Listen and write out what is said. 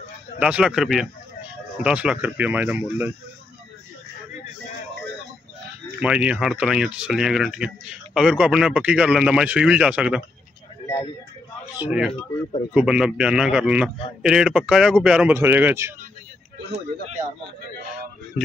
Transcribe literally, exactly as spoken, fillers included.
दस लख रुपया, दस लख रुपया मੱਝ ਦਾ ਮੁੱਲ ਹੈ। ਮੱਝ ਦੀਆਂ ਹਰ ਤਰ੍ਹਾਂ ਦੀਆਂ ਤਸੱਲੀਆਂ, ਗਰੰਟੀਆਂ। ਅਗਰ ਕੋਈ ਆਪਣੇ ਨਾਲ ਪੱਕੀ ਕਰ ਲੈਂਦਾ, ਮੱਝ ਸੂਈ ਵੀ ਜਾ ਸਕਦਾ। ਸਹੀ ਹੈ। ਕੋਈ ਬੰਦਾ ਬਿਆਨਾ ਕਰ ਲੈਂਦਾ। ਇਹ ਰੇਟ ਪੱਕਾ ਜਾਂ ਕੋਈ ਪਿਆਰ ਮੁਹੱਬਤ ਹੋ ਜਾਏਗਾ ਇਹ 'ਚ? ਹੋ ਜਾਏਗਾ ਪਿਆਰ।